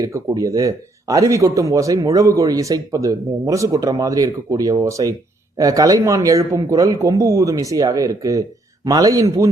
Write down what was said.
இருக்கக்கூடியது. அருவி கொட்டும் ஓசை முழவு இசைப்பது, முரசு கொட்டுற மாதிரி இருக்கக்கூடிய ஓசை. கலைமான் எழுப்பும் குரல் கொம்பு ஊதும் இசையாக இருக்கு. மலையின்.